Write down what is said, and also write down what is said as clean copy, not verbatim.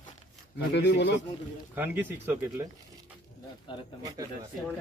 મોટેથી બોલો. ખાનગી શિક્ષક એટલે?